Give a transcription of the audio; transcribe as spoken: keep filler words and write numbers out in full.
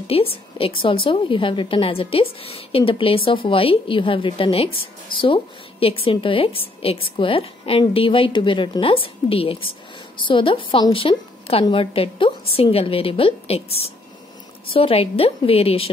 Is, x also you have written as it is. In the place of y you have written x. So x into x, x square, and dy to be written as dx. So the function converted to single variable x. So write the variation.